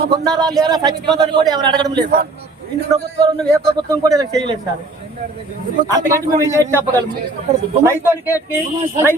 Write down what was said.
ఉన్నారా లేరా చచ్చిపోతారని కూడా ఎవరు అడగడం లేదు సార్. ఇన్ని ప్రభుత్వాలు ఉన్న ఏ ప్రభుత్వం కూడా ఇలా చేయలేదు సార్. అంతకంటే మేము ఏం చెప్పగలము? రైతులకి.